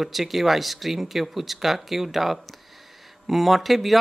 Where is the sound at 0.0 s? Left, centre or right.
Centre.